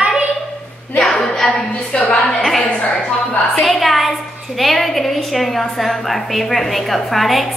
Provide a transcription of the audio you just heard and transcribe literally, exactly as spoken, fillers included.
Yeah, whatever, you just go right ahead and start talk about it. Hey guys, today we're going to be showing y'all some of our favorite makeup products.